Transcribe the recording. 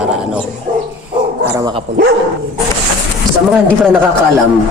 Para makapunta. Sa mga hindi pa nakakaalam,